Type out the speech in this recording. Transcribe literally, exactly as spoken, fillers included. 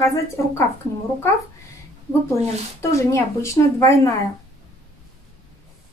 Показать рукав к нему. Рукав выполнен тоже необычно, двойная.